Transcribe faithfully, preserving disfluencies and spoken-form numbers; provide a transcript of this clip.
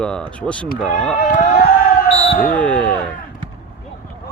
좋았습니다. 예.